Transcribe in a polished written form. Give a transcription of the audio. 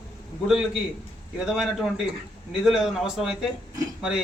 గుడులకి ఈ విధమైనటువంటి నిధులు ఏదైనా అవసరమైతే మరి.